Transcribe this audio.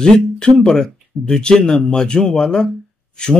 རིགས་མཐུན་པར་འདུ་བྱེད་རྣམས་མ་བྱུང་བ་ལ་བྱུང་